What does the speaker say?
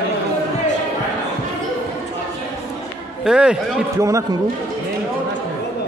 Эй, и приём накун гу.